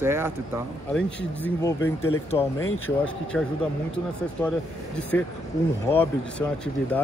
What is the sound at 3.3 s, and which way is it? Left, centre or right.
Speech, centre.